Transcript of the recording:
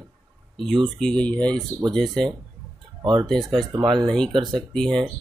Use की गई है, इस वजह से औरतें इसका इस्तेमाल नहीं कर सकती हैं।